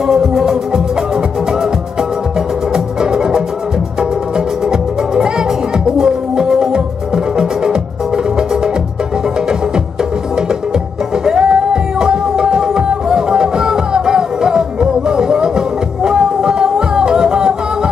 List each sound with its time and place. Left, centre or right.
0.0 s music: centre
2.7 s music: centre
5.9 s music: centre
11.2 s music: centre